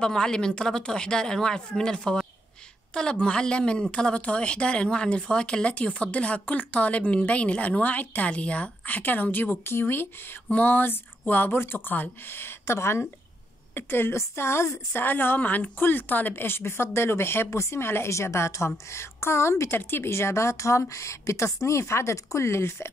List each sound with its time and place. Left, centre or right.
0.0 s speech: centre; by 10.0 s left
10.5 s speech: left
12.7 s a woman's voice: left
13.7 s a woman's voice: left
14.1 s a woman's voice: left
14.9 s a woman's voice: left
18.1 s a woman's voice: left
19.7 s a woman's voice: left